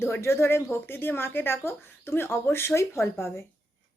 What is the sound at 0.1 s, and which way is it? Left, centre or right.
A woman's voice, left.